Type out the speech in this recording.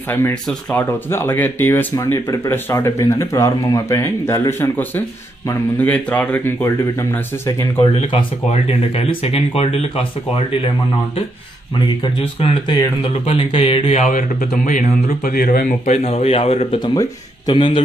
5 minutes start అవుతుంది. అలాగే TVS మండి ఇప్పుడిప్పుడే స్టార్ట్ అయిపోయిందండి, ప్రారంభం అయిపోయాయి. ధరల విషయానికి వస్తే మనం ముందుగా ఈ థర్డ్ రకం క్వాలిటీ పెట్టినాం నచ్చితే సెకండ్ క్వాలిటీలు కాస్త క్వాలిటీ ఉండకాయలు. సెకండ్ క్వాలిటీలు కాస్త క్వాలిటీలు ఏమన్నా ఉంటే మనకి ఇక్కడ చూసుకున్నట్లయితే 700 రూపాయలు, ఇంకా 7, 50, 70, 90, 800, 10, 20, 30, 40, 50, 70, 90, 900.